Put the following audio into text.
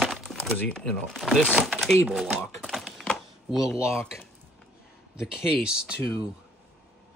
Because, you know, this cable lock will lock the case to